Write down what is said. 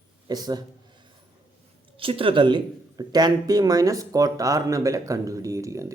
S, ಚಿತ್ರದಲ್ಲಿ tan P minus ಕಾಟ್ ಆರ್ನ ಬೆಲೆ ಕಂಡುಹಿಡಿಯಿರಿ. ಅಂದರೆ.